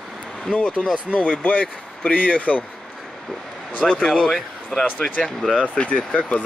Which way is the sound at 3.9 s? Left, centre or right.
Centre.